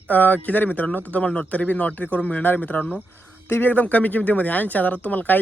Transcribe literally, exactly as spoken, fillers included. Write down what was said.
Clear मित्रांनो, तर तुम्हाला नोट तरी बी नोटरी करून मिळणार आहे मित्रांनो. ते बी एकदम कमी किमतीमध्ये, ऐंशी हजारात तुम्हाला काही.